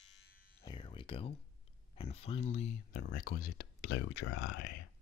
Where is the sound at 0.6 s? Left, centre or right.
Left.